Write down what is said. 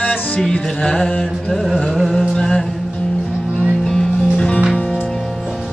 I see that I love.